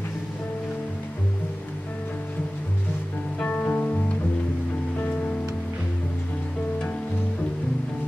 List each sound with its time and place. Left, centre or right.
3.4 s music: left